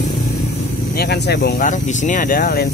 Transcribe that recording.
Ini akan saya bongkar. Di sini ada.